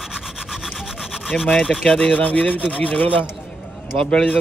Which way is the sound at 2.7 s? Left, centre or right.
Left.